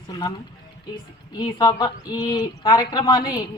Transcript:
ఈ సభ, ఈ కార్యక్రమాన్ని.